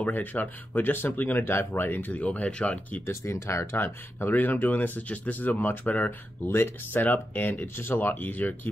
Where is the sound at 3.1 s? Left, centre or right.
Left.